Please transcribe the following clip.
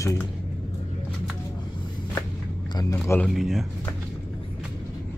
Kandang koloninya.